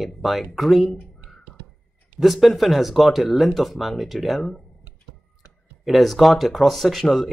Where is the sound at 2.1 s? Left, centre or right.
Centre.